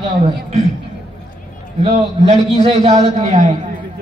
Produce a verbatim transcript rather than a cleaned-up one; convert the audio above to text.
जाओ भाई, लो लड़की से इजाजत ले आए।